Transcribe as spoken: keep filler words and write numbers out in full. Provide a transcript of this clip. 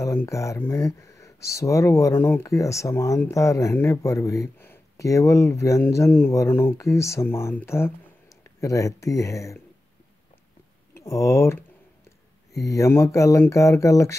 अलंकार में स्वर वर्णों की असमानता रहने पर भी केवल व्यंजन वर्णों की समानता रहती है। और यमक अलंकार का लक्षण।